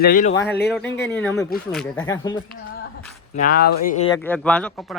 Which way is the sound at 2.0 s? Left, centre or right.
Centre.